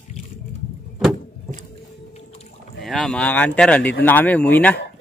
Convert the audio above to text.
Ayan mga kanter, andito na kami, umuwi na.